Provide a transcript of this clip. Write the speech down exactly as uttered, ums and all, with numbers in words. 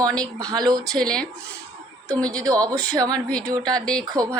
অনেক ভালো ছেলে। তুমি যদি অবশ্যই আমার ভিডিওটা দেখো।